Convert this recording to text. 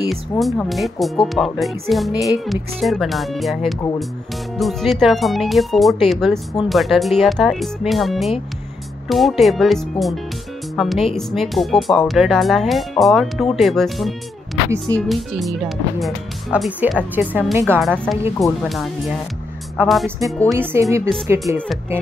Teaspoon हमने cocoa powder, इसे हमने एक मिक्सचर बना लिया है घोल। दूसरी तरफ हमने ये 4 table spoon butter लिया था, इसमें हमने 2 टेबल स्पून हमने इसमें कोको पाउडर डाला है और 2 टेबल स्पून पिसी हुई चीनी डाली है। अब इसे अच्छे से हमने गाढ़ा सा ये घोल बना लिया है। अब आप इसमें कोई से भी बिस्किट ले सकते हैं।